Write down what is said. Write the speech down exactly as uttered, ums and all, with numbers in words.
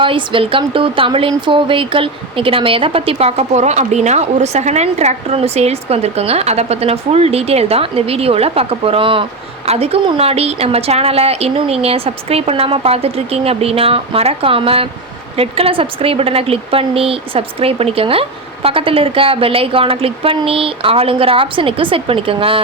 Guys, welcome to Tamil Info Vehicle. இன்றைக்கி நம்ம எதை பற்றி பார்க்க போகிறோம் அப்படின்னா, ஒரு second hand tractor ஒன்று சேல்ஸ்க்கு வந்திருக்குங்க. அதை பற்றின ஃபுல் டீட்டெயில் தான் இந்த வீடியோவில் பார்க்க போகிறோம். அதுக்கு முன்னாடி நம்ம சேனலை இன்னும் நீங்கள் சப்ஸ்கிரைப் பண்ணாமல் பார்த்துட்ருக்கீங்க அப்படின்னா, மறக்காமல் red colour subscribe பட்டனை கிளிக் பண்ணி சப்ஸ்கிரைப் பண்ணிக்கோங்க. பக்கத்தில் இருக்க பெல் ஐக்கானை கிளிக் பண்ணி ஆலுங்கிற ஆப்ஷனுக்கு செட் பண்ணிக்கோங்க.